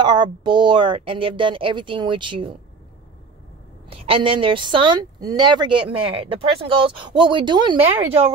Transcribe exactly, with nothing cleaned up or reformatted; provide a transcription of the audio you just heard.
Are bored and they've done everything with you. And then there's some never get married. The person goes, well, we're doing marriage already.